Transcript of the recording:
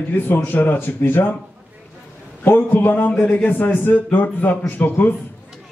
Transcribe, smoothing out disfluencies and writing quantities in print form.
İlgili sonuçları açıklayacağım. Oy kullanan delege sayısı 469.